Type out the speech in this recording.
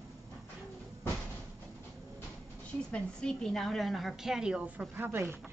She's been sleeping out on our catio for probably